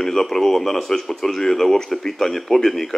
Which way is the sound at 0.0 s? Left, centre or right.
Centre.